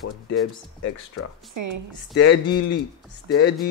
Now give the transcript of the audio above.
For Debs Extra. See. Steadily.